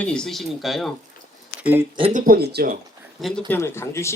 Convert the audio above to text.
있으시니까요. 그 핸드폰 있죠? 핸드폰에 광주시.